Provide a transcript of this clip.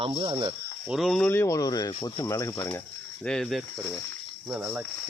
காம்பு அந்த ஒரு ஒன்றுலேயும் ஒரு ஒரு கொத்து மிளகு பாருங்கள். இதே இதே பாருங்கள், இன்னும் நல்லா.